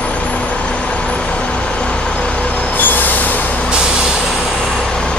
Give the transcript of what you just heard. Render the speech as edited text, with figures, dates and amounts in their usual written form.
(no speech)